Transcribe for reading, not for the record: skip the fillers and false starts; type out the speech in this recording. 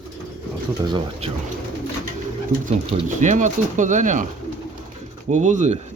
A tutaj zobaczcie. O. Tu chcą wchodzić. Nie ma tu wchodzenia. Łobuzy.